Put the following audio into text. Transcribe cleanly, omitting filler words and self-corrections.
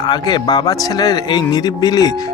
আগে বাবা ছেলের এই নিরিবিলি।